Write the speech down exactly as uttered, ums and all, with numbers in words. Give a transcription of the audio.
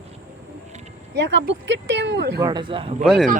एका बुक्कीत टेंगुळ. बनेल.